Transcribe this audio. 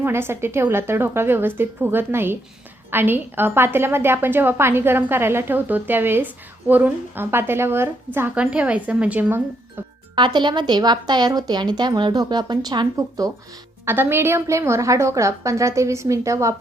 होण्यासाठी ठेवला तर ढोकळा व्यवस्थित फुगत नाही. आणि पातेल्यामध्ये आपण जेव्हा पाणी गरम करायला ठेवतो त्यावेळेस वरून पातेल्यावर झाकण ठेवायचं, म्हणजे मग पातेल्यामध्ये वाफ तयार होते आणि त्यामुळे ढोकळा पण छान फुगतो. आता मीडियम फ्लेमवर हा ढोकळा 15 ते 20 मिनिटं वाफ.